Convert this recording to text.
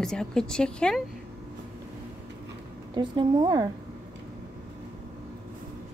Is that good chicken? There's no more.